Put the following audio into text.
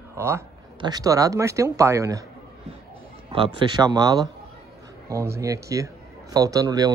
Ó, tá estourado, mas tem um Pioneer. Pra fechar a mala. Mãozinha aqui. Faltando o leão.